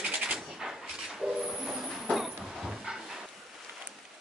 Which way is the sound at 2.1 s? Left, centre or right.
Centre.